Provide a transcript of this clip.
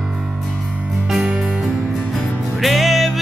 Whatever.